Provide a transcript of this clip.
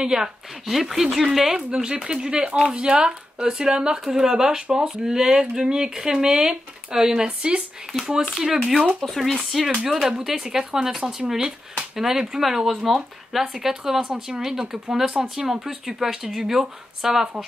J'ai pris du lait, donc j'ai pris du lait Envia, c'est la marque de là-bas je pense. Lait demi-écrémé, il y en a 6. Ils font aussi le bio, pour celui-ci, le bio de la bouteille c'est 89 centimes le litre. Il n'y en avait plus malheureusement. Là c'est 80 centimes le litre, donc pour 9 centimes en plus tu peux acheter du bio, ça va franchement.